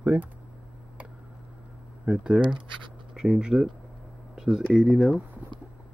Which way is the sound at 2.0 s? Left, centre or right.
Centre.